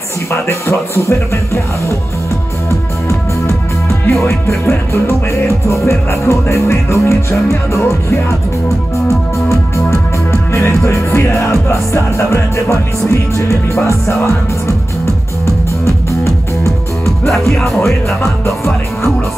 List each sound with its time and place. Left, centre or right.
0.3 s speech: left
4.0 s speech: left
5.7 s music: left
9.0 s music: left
13.7 s music: left
17.3 s music: centre